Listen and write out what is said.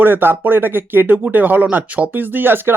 করে তারপরে এটাকে কেটে কুটে ভাবলাম না 6 পিস দিয়ে আজকে।